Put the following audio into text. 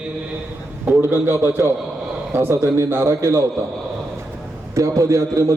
घोडगंगा बचाव असा त्यांनी नारा केला होता. त्या पदयात्रेमध्ये.